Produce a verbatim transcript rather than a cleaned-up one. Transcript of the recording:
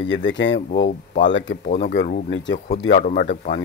ये देखें, वो पालक के पौधों के रूट नीचे खुद ही ऑटोमेटिक पानी।